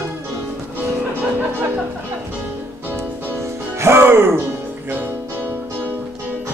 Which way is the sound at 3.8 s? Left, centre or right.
Right.